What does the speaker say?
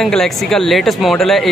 Galaxy का latest model है।